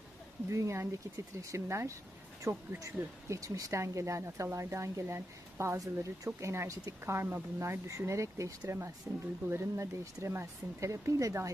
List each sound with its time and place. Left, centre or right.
0.5 s speech: right
5.7 s speech: right